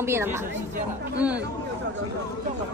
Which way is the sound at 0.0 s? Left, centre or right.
Centre.